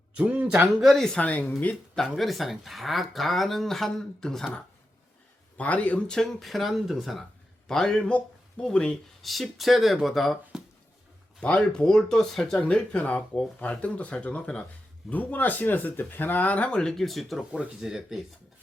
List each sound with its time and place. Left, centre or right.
0.2 s speech: centre
0.9 s speech: centre
1.2 s speech: centre
2.0 s speech: centre
5.5 s speech: centre
6.1 s speech: centre
11.3 s speech: centre